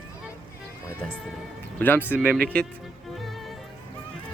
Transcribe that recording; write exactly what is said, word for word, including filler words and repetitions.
My destiny. Hocam, sizin memleket?